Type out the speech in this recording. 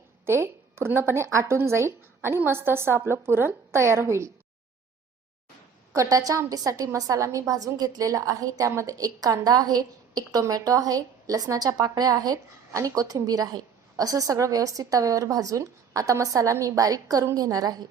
ते पूर्णपणे आटून जाईल आणि मस्त असं आपलं पुरण तयार होईल. कटाच्या आमटीसाठी मसाला मी भाजून घेतलेला आहे. त्यामध्ये एक कांदा आहे, एक टोमॅटो आहे, लसणाच्या पाकळ्या आहेत आणि कोथिंबीर आहे. असं सगळं व्यवस्थित तव्यावर भाजून आता मसाला मी बारीक करून घेणार आहे.